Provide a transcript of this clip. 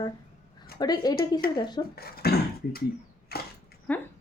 ওটা এইটা কিসের ক্যাপসুল? পিপি। হ্যাঁ।